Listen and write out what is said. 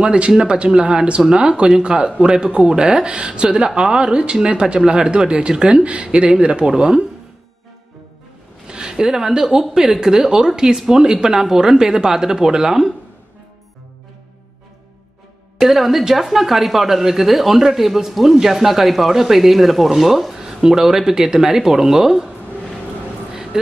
அந்த சின்ன பச்சை மிளகான்னு சொன்னால் கொஞ்சம் உரைப்பு கூட. ஸோ இதில் 6 சின்ன பச்சை மிளகாய் எடுத்து வெட்டி வச்சுருக்கேன். இதையும் இதில் போடுவோம். இதில் வந்து உப்பு இருக்குது, 1 டீஸ்பூன் இப்போ நான் போடுறேன். இதை பார்த்துட்டு போடலாம். இதில் வந்து ஜஃப்னா கறி பவுடர் இருக்குது, 1.5 டேபிள் ஸ்பூன் ஜஃப்னா கறி பவுடர். இப்போ இதையும் இதில் போடுங்க. உங்களோட உரைப்புக்கு ஏற்ற மாதிரி போடுங்க.